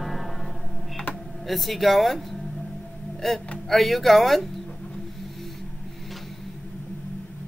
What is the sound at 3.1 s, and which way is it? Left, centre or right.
Speech, centre.